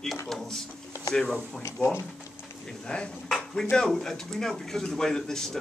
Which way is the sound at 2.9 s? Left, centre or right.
Centre.